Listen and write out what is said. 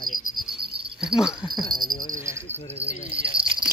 Iya.